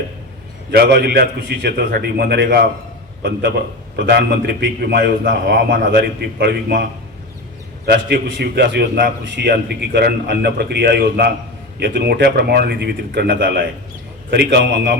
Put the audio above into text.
जळगाव जिल्ह्यात कृषी क्षेत्रासाठी मनरेगा, प्रधानमंत्री पीक विमा योजना, हवामान आधारित पीक फळ विमा, राष्ट्रीय कृषी विकास योजना, कृषी यांत्रिकीकरण, अन्न प्रक्रिया योजना यातून मोठ्या प्रमाणावर निधी वितरित करण्यात आला आहे. खरीप हंगाम.